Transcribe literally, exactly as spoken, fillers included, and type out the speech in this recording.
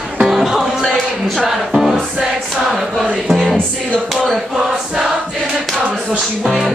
Come home late and try to force sex on her, but he didn't see the forty-four stuffed in the cover, so she waited.